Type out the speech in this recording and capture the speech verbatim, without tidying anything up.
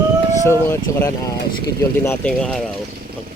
So mga tsukaran, uh, schedule din natin ngayong araw.